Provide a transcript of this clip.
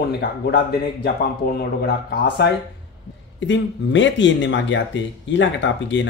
එකක්. ගොඩක් දෙනෙක් ජපන් ෆෝන් වලට ගොඩක් ආසයි. ඉතින් මේ තියෙන්නේ මගේ අතේ ඊළඟට අපි ගේන.